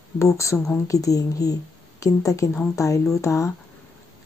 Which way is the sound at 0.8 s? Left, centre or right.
Left.